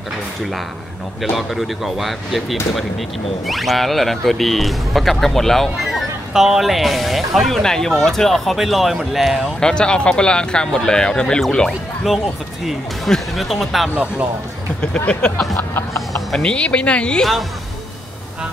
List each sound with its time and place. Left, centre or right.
1.3 s speech: centre
3.4 s speech: centre
9.6 s speech: centre
12.6 s speech: centre
15.0 s speech: centre
17.2 s speech: centre